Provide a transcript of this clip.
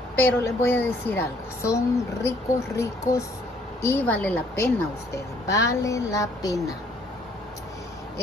Pero les voy a decir algo, son ricos, ricos y vale la pena ustedes, vale la pena.